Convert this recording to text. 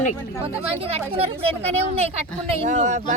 కొంతమంది కట్టుకున్నారు, ఇప్పుడు వెనకనే ఉన్నాయి కట్టుకున్న ఇల్లు.